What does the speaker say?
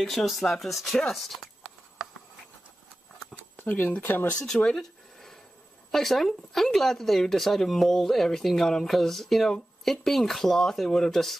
Big Show slapped his chest. So getting the camera situated. Like I said, I'm glad that they decided to mold everything on him, because, you know, it being cloth, it would have just